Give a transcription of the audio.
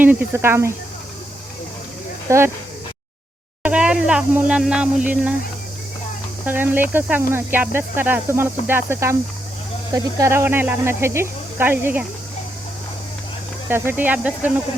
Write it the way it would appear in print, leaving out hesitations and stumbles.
मेहनतीचं काम आहे. तर सगळ्यांना, मुलांना, मुलींना, सगळ्यांना एकच सांगणं की अभ्यास करा. तुम्हाला सुद्धा असं काम कधी करावं नाही लागणार ह्याची काळजी घ्या. त्यासाठी अभ्यास करणं खूप.